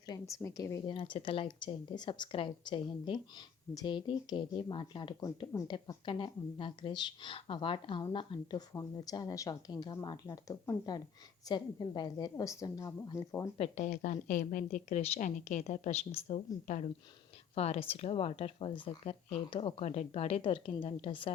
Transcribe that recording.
Friends, మీకు ఈ video నచ్చితే లైక్ చేయండి, సబ్స్క్రైబ్ చేయండి. జేడీ కేడీ మాట్లాడుకుంటూ ఉంటే పక్కనే ఉన్న క్రిష్ వాట్ అవునా అంటూ ఫోన్లో చాలా షాకింగ్గా మాట్లాడుతూ ఉంటాడు. సరే మేము బయలుదేరి వస్తున్నాము అని ఫోన్ పెట్టేయగానే ఏమైంది క్రిష్ అని కేదార్ ప్రశ్నిస్తూ ఉంటాడు. ఫారెస్ట్లో వాటర్ ఫాల్స్ దగ్గర ఏదో ఒక డెడ్ బాడీ దొరికిందంట సార్.